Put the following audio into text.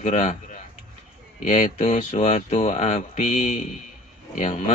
Yaitu suatu api yang.